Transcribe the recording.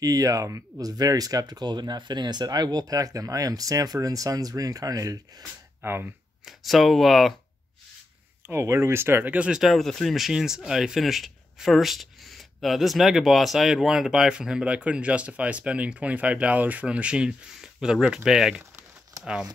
He was very skeptical of it not fitting. I said, I will pack them. I am Sanford and Sons reincarnated. Where do we start? I guess we start with the three machines I finished first. This Megaboss I had wanted to buy from him, but I couldn't justify spending $25 for a machine with a ripped bag.